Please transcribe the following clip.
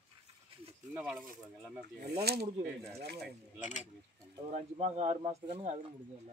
இந்த சின்ன வாழை கூட பாருங்க, எல்லாமே அப்படியே எல்லாமே முடிஞ்சுது. எல்லாமே எல்லாமே வேஸ்ட். ஒரு 5 மாதம் 6 மாதத்துக்குன்னு அது முடிஞ்சது.